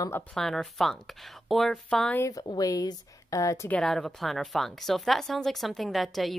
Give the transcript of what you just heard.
A planner funk, or 5 ways to get out of a planner funk. So if that sounds like something that you